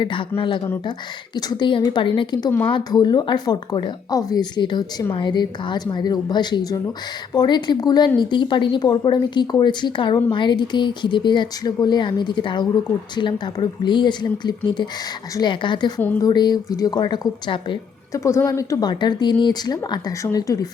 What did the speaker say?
ঢাকনা লাগানোটা কিছুতেই আমি পারি না, কিন্তু মা ধরলো আর ফট করে। অবভিয়াসলি এটা হচ্ছে মায়েদের কাজ, মায়েদের অভ্যাস, এই জন্য পরের ক্লিপগুলো আর নিতেই পারিনি। পরপর আমি কী করেছি, কারণ মায়ের এদিকে খিদে পেয়ে যাচ্ছিলো বলে আমি এদিকে তাড়াহুড়ো করছিলাম, তারপরে ভুলেই গেছিলাম ক্লিপ নিতে। আসলে একা হাতে ফোন ধরে ভিডিও করাটা খুব চাপের। তো প্রথমে আমি একটু বাটার দিয়ে নিয়েছিলাম আর তার সঙ্গে একটু।